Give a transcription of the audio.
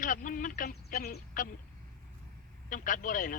ครับ มันจำกัดบ่ได้นะ